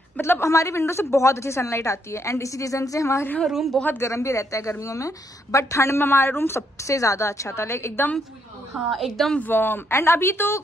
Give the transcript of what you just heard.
मतलब हमारी विंडो से बहुत अच्छी सनलाइट आती है एंड इसी रीजन से हमारा रूम बहुत गर्म भी रहता है गर्मियों में, बट ठंड में हमारा रूम सबसे ज़्यादा अच्छा था, लाइक एकदम, हाँ एकदम वार्म। एंड अभी तो।